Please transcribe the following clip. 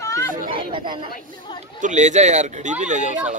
तो ले जा यार, घड़ी भी ले जाओ साला।